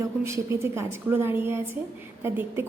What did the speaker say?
এরকম শেপে যে গাছগুলো দাঁড়িয়ে আছে তা দেখতে।